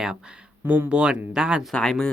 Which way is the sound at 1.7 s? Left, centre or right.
Centre.